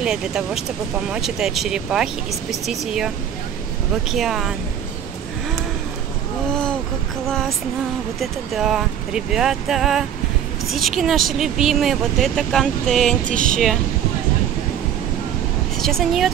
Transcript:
Для того, чтобы помочь этой черепахе и спустить ее в океан. Вау, как классно! Вот это да! Ребята, птички наши любимые, вот это контентище. Сейчас они ее